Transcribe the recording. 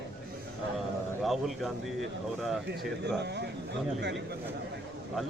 ರಾಹುಲ್ ಗಾಂಧಿ ಅವರ ಕ್ಷೇತ್ರ ಅಲ್ಲಿ.